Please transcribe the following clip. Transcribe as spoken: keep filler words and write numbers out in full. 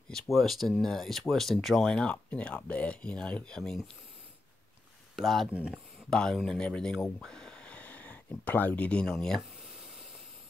It's worse than uh, it's worse than drying up, isn't it, up there? You know, I mean, blood and bone and everything all imploded in on you.